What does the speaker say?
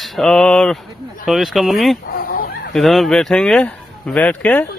और इसका मम्मी इधर में बैठेंगे, बैठ के।